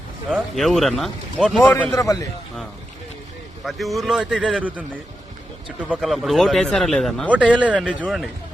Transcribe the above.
ఏ ఊరన్నా? మోరింద్రపల్లి. ప్రతి ఊర్లో అయితే ఇదే జరుగుతుంది. చుట్టుపక్కల ఇప్పుడు ఓటు వేసారా లేదన్నా? ఓటు వేయలేదండి, చూడండి.